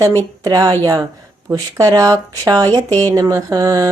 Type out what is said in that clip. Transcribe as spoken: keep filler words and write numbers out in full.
ಮಿತ್ರಾಯ ಪುಷ್ಕರಾಕ್ಷಾಯ ತೇ ನಮಃ.